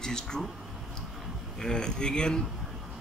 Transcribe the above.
Is true. Again.